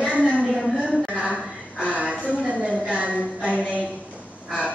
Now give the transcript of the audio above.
ญาตนำเรียนเพิ่มนะคะ ซึ่งดำเนินการไปใน